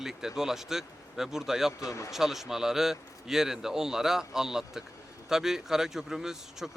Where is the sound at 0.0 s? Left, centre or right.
Centre.